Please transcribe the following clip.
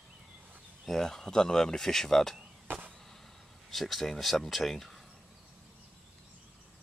Yeah, I don't know how many fish I've had. 16 or 17.